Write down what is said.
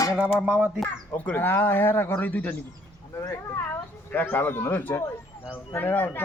এখানে আমার মামা তিন অফ করে। হ্যাঁ, করে দুইটা নিবি। এক কালো জন্য। তাহলে।